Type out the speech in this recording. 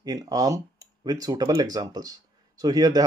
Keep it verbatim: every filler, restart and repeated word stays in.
in ARM with suitable examples. So here they have.